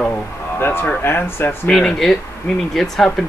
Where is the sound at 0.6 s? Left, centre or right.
Left.